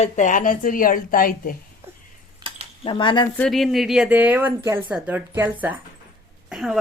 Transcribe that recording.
ಐತೆ ಆನಂದ್ ಸೂರಿ ಅಳ್ತಾ ಐತೆ. ನಮ್ಮ ಆನಂದ್ ಸೂರ್ಯನ ಹಿಡಿಯೋದೇ ಒಂದು ಕೆಲಸ, ದೊಡ್ಡ ಕೆಲಸ.